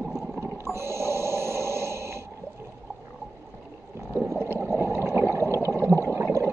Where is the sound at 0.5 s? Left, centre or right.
Right.